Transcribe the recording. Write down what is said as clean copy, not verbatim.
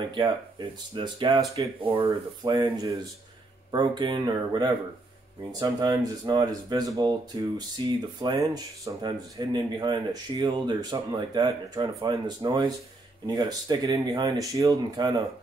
Like, yeah, it's this gasket or the flange is broken or whatever. I mean, sometimes it's not as visible to see the flange. Sometimes it's hidden in behind a shield or something like that, and you're trying to find this noise, and you got to stick it in behind a shield and kind of